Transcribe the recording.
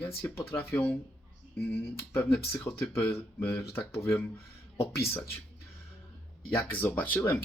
Potrafią pewne psychotypy, że tak powiem, opisać. Jak zobaczyłem